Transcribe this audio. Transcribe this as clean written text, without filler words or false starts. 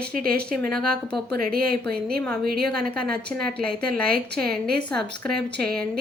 Tasty tasty మినగాకు పప్పు ready అయిపోయింది. మా వీడియో కనుక నచ్చినట్లయితే లైక్ చేయండి, సబ్స్క్రైబ్ చేయండి.